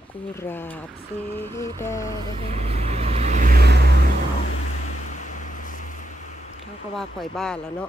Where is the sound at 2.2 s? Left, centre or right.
Centre.